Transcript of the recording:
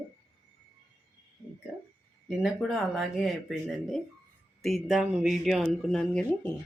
ఇంకా నిన్న కూడా అలాగే అయిపోయిందండి. తీద్దాం వీడియో అనుకున్నాను కానీ.